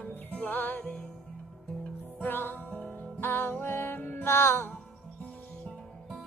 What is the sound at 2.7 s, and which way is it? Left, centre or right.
Music, left.